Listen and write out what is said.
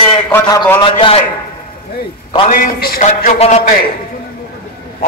কথা বলা যায়, কমিউনিস্ট কার্যকলাপে।